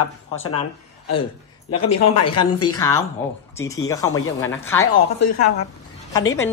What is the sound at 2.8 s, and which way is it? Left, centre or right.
A man's voice, centre.